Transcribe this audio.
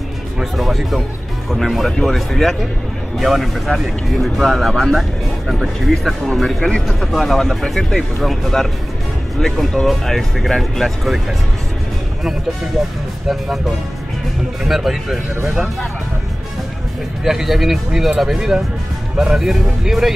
Nuestro vasito conmemorativo de este viaje. Ya van a empezar y aquí viene toda la banda, tanto chivista como americanista, está toda la banda presente y pues vamos a darle con todo a este gran clásico de clásicos. Bueno, muchachos, ya aquí nos están dando el primer vasito de cerveza. Este viaje ya viene incluida la bebida, barra libre.